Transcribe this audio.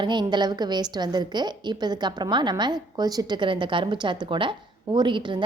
பாருங்க, இந்த அளவுக்கு வேஸ்ட் வந்திருக்கு. இப்போ இதுக்கப்புறமா நம்ம கொதிச்சுட்டு இருக்கிற இந்த கரும்பு சாத்து கூட ஊறிக்கிட்டு இருந்த